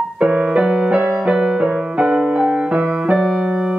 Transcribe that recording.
(no speech)